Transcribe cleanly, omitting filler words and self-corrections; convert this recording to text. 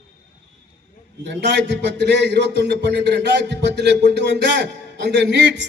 2010 21/12/2010 கொண்டு வந்த அந்த நீட்.